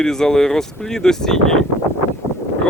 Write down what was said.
Вирізали розплід осінній.